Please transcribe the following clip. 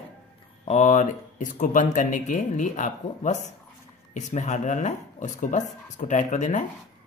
और इसको बंद करने के लिए आपको बस इसमें हाथ डालना है और इसको बस इसको टाइट कर देना है।